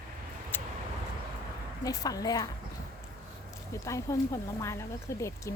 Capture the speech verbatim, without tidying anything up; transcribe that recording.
ในฝันเลยอะ อยู่ใต้ต้นผลไม้แล้วก็คือเด็ดกิน